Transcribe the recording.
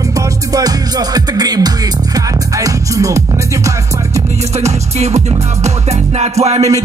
Башни Парижа. Это грибы, хата оригинал. Надевай спортивные штанишки, будем работать над твоими.